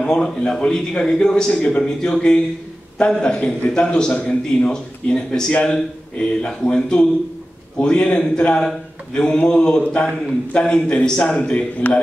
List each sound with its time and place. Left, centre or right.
0.0 s a man's voice: centre